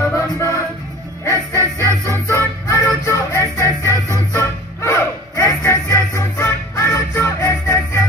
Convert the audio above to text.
Bamba. Este sí es un son jarocho, este sí es un son. Este sí es un son jarocho, este sí es.